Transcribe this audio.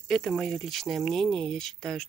Это мое личное мнение. Я считаю,